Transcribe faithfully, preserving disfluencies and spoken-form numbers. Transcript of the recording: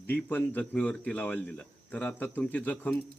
D पण जखमेवरती लावायला दिलं. तर आता तुमची जखम.